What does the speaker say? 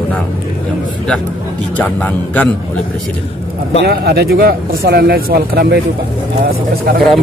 Yang sudah dicanangkan oleh Presiden. Artinya ada juga persoalan lain soal keramba itu, Pak. Sampai sekarang.